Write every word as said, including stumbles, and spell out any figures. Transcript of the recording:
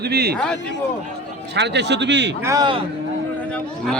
দিবি? সাড়ে চারশো দিবি? না।